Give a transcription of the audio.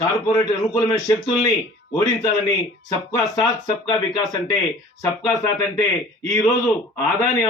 Corporate అనుకూలమైన శక్తుల్ని ఓడించాలని సబ్కా సాత్ సబ్కా వికాస్ అంటే, సబ్కా సాత్ అంటే ఈరోజు ఆదాని.